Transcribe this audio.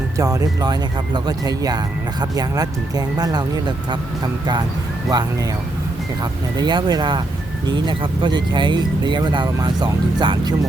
จอเรียบร้อยนะครับ เราก็ใช้ยางนะครับยางรัดถุงแกงบ้านเราเนี่ยแหละครับทำการวางแนวนะครับในระยะเวลานี้นะครับก็จะใช้ระยะเวลาประมาณ 2-3 ชั่วโมง